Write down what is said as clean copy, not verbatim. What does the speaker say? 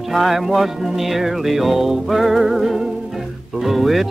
Time was nearly over, blew it.